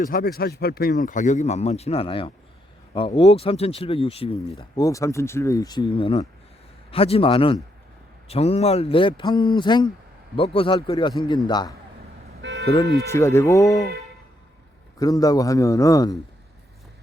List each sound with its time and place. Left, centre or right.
0.0 s a man's voice: left; by 11.7 s centre
12.4 s toot: right
12.8 s speech: right
13.1 s a man's voice: centre
14.9 s a man's voice: centre